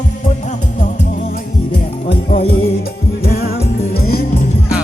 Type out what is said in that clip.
คนทำน้อยแดดอ่อยๆยามมื้อแลง